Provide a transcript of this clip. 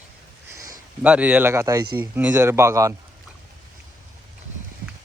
বাড়ির এলাকাতে আইছি, নিজের বাগান।